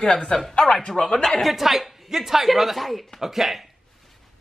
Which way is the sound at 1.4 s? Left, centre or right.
Centre.